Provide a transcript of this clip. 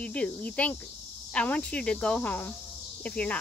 You do. You think, I want you to go home if you're not.